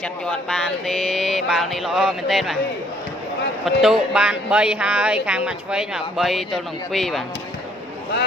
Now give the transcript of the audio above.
ចិត្តយកបានទេបាល់នេះល្អមែនទេបាទបន្ទុបាន3ហើយខាងម៉ាក់ឆ្វេងបាទ3-2បាទ។